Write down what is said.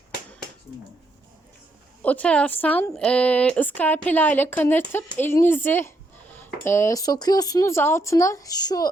O taraftan ıskarpelayla kanırtıp elinizi sokuyorsunuz altına. Şu.